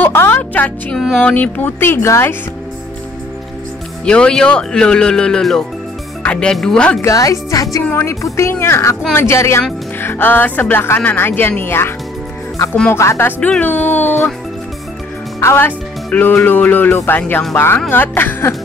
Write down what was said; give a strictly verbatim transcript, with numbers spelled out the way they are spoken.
Oh, cacing moni putih guys. Yo yo, lo lo lo lo lo. Ada dua guys cacing moni putihnya. Aku ngejar yang uh, sebelah kanan aja nih ya. Aku mau ke atas dulu. Awas, lo lo lo lo, panjang banget.